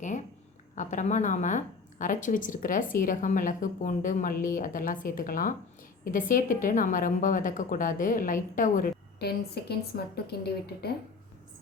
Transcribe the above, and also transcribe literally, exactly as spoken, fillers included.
அப்புறமா நாம் அரைச்சி வச்சுருக்கிற சீரகம், மிளகு, பூண்டு, மல்லி அதெல்லாம் சேர்த்துக்கலாம். இதை சேர்த்துட்டு நாம் ரொம்ப வதக்கக்கூடாது. லைட்டாக ஒரு டென் செகண்ட்ஸ் மட்டும் கிண்டி விட்டுட்டு.